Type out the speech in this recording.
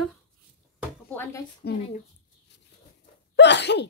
Upuan, guys. Tingnan nyo. Hey!